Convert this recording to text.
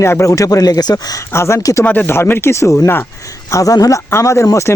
একবার উঠে পড়ে লেগেছো। আজান কি তোমাদের ধর্মের কিছু না? আজান হলো আমাদের মুসলিম।